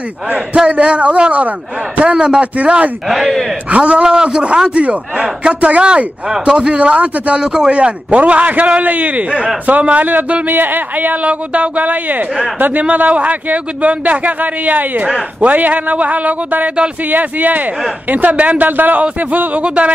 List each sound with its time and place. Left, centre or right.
0.7 s a man's voice: right
3.1 s a man's voice: centre
3.7 s a man's voice: right
7.4 s a man's voice: centre
7.7 s a man's voice: right
11.2 s a man's voice: right
12.8 s a man's voice: right
18.7 s a man's voice: right